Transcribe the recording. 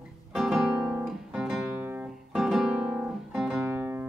(no speech)